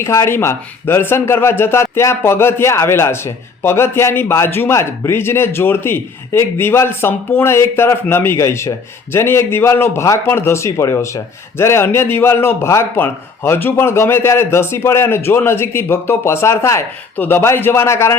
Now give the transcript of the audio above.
ખાડીમાં દર્શન કરવા જતા ત્યાં પગથિયા આવેલા છે. પગથિયાની બાજુમાં જ બ્રિજને જોડતી એક દિવાલ સંપૂર્ણ એક તરફ નમી ગઈ છે, જેની એક દિવાલનો ભાગ પણ ધસી પડ્યો છે, જ્યારે અન્ય દિવાલનો ભાગ પણ હજુ પણ ગમે ત્યારે ધસી પડે અને જો નજીકથી ભક્તો પસાર થાય તો દબાઈ જવાના કારણે.